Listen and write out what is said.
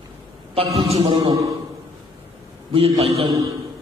Takhuk chubarok buye paijago.